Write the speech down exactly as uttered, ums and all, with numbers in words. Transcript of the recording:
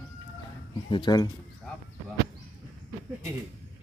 Jajal.